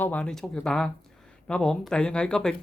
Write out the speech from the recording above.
ามาในโชคชะตา นะผมแต่ยังไงก็เป็น